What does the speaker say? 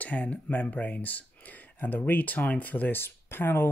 10 membranes. And the read time for this panel